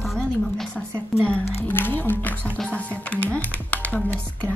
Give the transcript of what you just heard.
Totalnya 15 saset. Nah, ini untuk satu sasetnya 15 gram.